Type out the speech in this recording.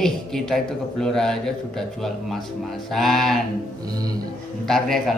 Kita itu ke Blora aja sudah jual emas-emasan. Ntar deh.